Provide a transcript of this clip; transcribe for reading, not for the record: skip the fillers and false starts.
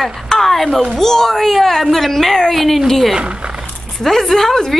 I'm a warrior. I'm gonna marry an Indian. So that was